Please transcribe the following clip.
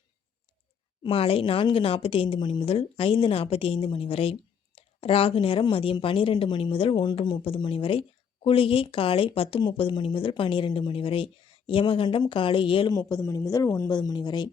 மாலை 4:45 மணி முதல் 5:45 மணி வரை. ராகு நேரம் மதியம் 12 மணி முதல் 1:30 மணி வரை. குளிகை காலை 10:30 மணி முதல் 12 மணி வரை. யமகண்டம் காலை 7:30 மணி முதல் 9 மணி வரை.